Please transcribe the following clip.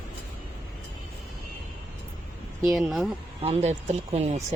ஏன்னா அந்த இடத்துல கொஞ்சம்.